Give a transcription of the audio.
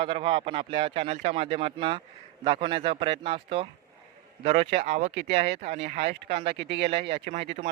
बाजारभाव आपण आपल्या चॅनलच्या माध्यमातून दाखवण्याचा प्रयत्न असतो. दररोजचे आवक किती आहेत आणि हायेस्ट कांदा किती गेला आहे याची माहिती तुम्हाला.